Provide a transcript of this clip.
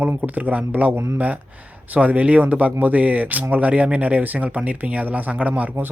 கொடுத்துருக்குற அன்புலாம் உண்மை. ஸோ அது வெளியே வந்து பார்க்கும்போது உங்களுக்கு அறியாமே நிறைய விஷயங்கள் பண்ணியிருப்பீங்க, அதெல்லாம் சங்கடமாக இருக்கும்.